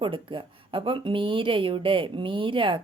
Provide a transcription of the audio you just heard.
കൊടുക്കുക. അപ്പം മീരയുടെ, മീര.